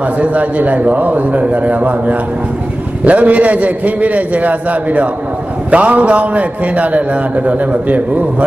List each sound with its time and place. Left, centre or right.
0.0 s a man's voice: right